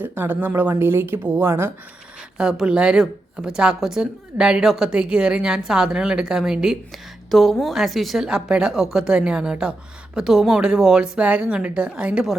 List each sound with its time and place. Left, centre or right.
0.0 s speech: right
2.4 s a woman's voice: centre
7.3 s a woman's voice: centre